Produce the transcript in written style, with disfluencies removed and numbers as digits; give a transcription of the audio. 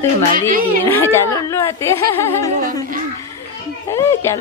Từ mà đi gì nó chả luôn luôn tiếc. Chả.